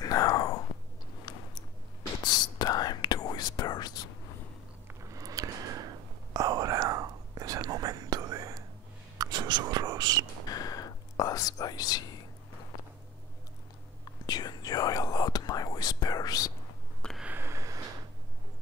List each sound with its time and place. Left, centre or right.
0.0 s whispering: left
1.3 s a sound: left
2.2 s whispering: left
4.8 s whispering: right
9.2 s whispering: right
10.5 s whispering: left
14.2 s whispering: left
17.0 s a sound: centre
17.4 s a sound: right